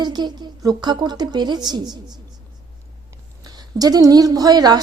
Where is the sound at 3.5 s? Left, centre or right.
Centre.